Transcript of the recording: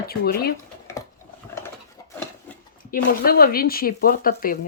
І, можливо, він ще й портативний.